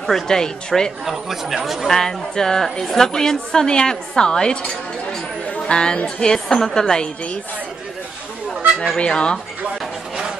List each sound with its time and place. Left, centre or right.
0.0 s a woman's voice: centre
1.0 s speech: centre
1.9 s a woman's voice: centre
5.7 s a woman's voice: centre
6.0 s a woman's voice: centre
8.9 s a woman's voice: centre